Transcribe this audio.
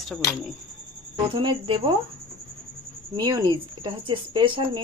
করে নিই। প্রথমে দেব মেয়োনিজ, এটা হচ্ছে স্পেশাল।